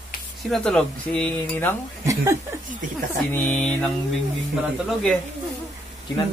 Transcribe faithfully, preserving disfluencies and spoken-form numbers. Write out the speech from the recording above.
Sino tulog? Si Ninang? Si Ninang Bingbing pala tulog eh. Kinan.